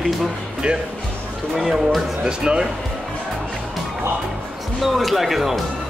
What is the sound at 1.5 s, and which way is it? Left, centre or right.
Speech, centre.